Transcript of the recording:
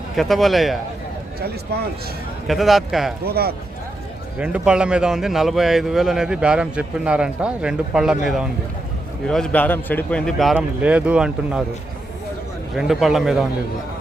కెత్త బోలేయ్యా? 45. కెత్త దాత్ కా? 2 దాంత్. రెండు పళ్ళ మీద ఉంది. 45,000 అనేది బేరం చెప్పినారంట. రెండు పళ్ళ మీద ఉంది. ఈరోజు బేరం చెడిపోయింది, బేరం లేదు అంటున్నారు. రెండు పళ్ళ మీద ఉంది ఇది.